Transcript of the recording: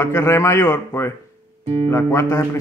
Que re mayor, pues la cuarta es el